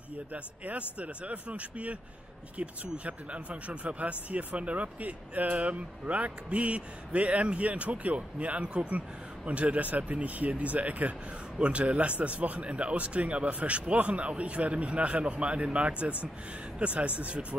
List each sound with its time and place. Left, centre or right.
0.3 s speech: right